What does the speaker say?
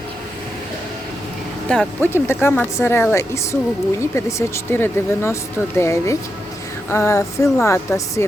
Так, потім така моцарела із сулугуні 54,99. Филата сир.